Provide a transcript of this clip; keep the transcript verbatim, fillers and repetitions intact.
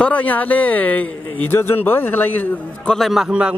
तर यहाँले हिजो जुन भयो यसको लागि कसलाई माफी माग्नु?